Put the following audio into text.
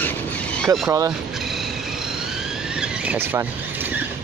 Curb crawler. That's fun.